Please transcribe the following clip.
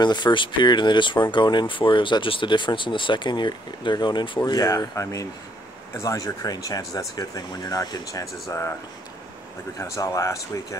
In the first period, and they just weren't going in for you. Was that just the difference in the second? They're going in for you? Yeah, I mean, as long as you're creating chances, that's a good thing. When you're not getting chances, like we kind of saw last week.